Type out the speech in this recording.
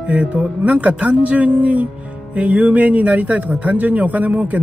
なんか単純に有名になりたいとか、単純にお金儲け。